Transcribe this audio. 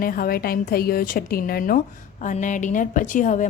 અને હવે ટાઈમ થઈ ગયો છે ડિનરનો અને ડિનર પછી હવે.